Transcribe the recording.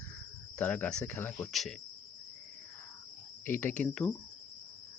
তারা গাছে খেলা করছে। এইটা কিন্তু।